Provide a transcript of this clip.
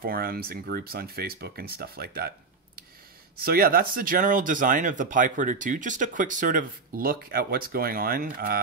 Forums and groups on Facebook and stuff like that. So yeah, that's the general design of the Picorder 2. Just a quick sort of look at what's going on.